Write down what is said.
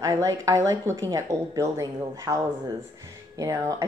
I like looking at old buildings, old houses. You know, I